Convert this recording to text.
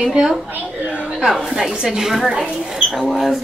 Pill? Oh, I thought you said you were hurting. I was.